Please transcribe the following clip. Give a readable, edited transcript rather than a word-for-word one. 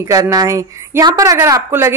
करना है। यहाँ पर अगर आपको लगे।